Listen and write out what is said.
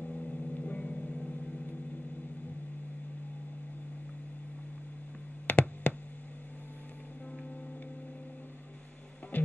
(no speech)